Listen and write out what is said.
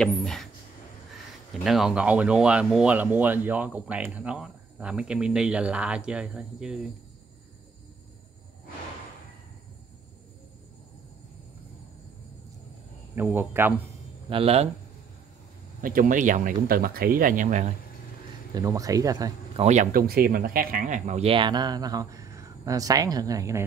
Chùm nhìn nó ngộ ngộ, mình mua là mua do cục này nó làm mấy cái mini là lạ chơi thôi chứ. Nuôi cột công nó lớn. Nói chung mấy cái dòng này cũng từ mặt khỉ ra nha các bạn ơi, từ nuôi mặt khỉ ra thôi. Còn cái dòng trung sim là nó khác hẳn rồi, màu da nó sáng hơn cái này. Cái này.